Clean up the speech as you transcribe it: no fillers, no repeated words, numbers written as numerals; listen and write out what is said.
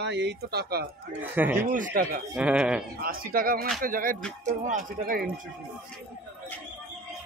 এই তো টাকা, হিউজ টাকা। 80 টাকা মানে একটা জায়গায় ঢুকতে তোমার 80 টাকা এন্ট্রি ফি।